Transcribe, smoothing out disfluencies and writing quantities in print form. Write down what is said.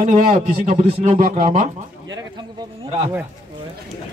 Ua fishing competition-o bak ra·ama? Ra·a.